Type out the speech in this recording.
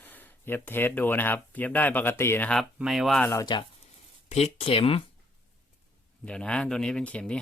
เย็บ test ดูนะครับ เย็บได้ปกตินะครับ ไม่ว่าเราจะ พลิกเข็ม เดี๋ยวนะ ตัวนี้เป็นเข็มที่